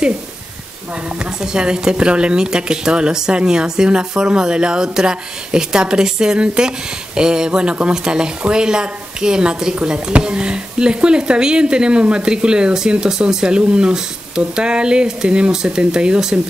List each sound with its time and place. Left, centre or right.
1.0 s a woman's voice: centre